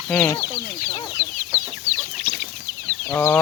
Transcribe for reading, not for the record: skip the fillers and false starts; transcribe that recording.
อ๋อ